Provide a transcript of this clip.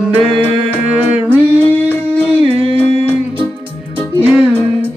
Yeah.